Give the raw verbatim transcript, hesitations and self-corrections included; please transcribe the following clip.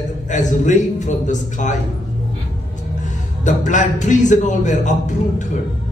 As rain from the sky. The plant trees and all were uprooted.